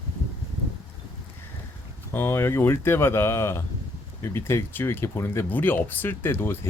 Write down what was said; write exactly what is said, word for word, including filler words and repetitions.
어, 여기 올 때마다 여기 밑에 쭉 이렇게 보는데 물이 없을 때도.